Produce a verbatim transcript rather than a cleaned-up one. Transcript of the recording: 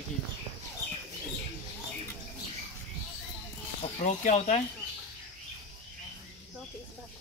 और फ्रॉक क्या होता है?